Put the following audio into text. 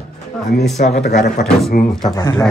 हामी स्वागत गरेर पठाउँछौँ तपाईँहरूलाई।